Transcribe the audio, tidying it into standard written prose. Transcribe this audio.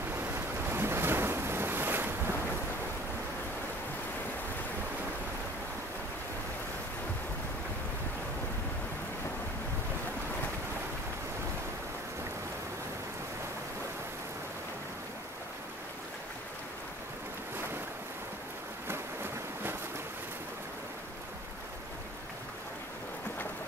(no speech)